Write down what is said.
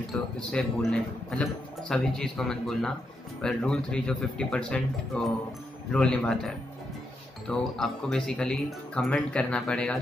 तो इसे भूलने में, मतलब सभी चीज़ को मत भूलना, पर रूल 3 जो 50% रोल निभाता है। तो आपको बेसिकली कमेंट करना पड़ेगा।